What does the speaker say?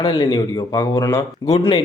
Channel என்ன video பார்க்க போறோம்னா குட் நைட்.